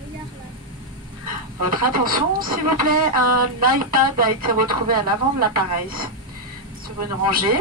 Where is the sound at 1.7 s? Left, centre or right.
Right.